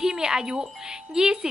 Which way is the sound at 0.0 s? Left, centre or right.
Centre.